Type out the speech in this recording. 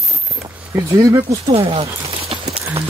इस झील में कुछ तो है यार।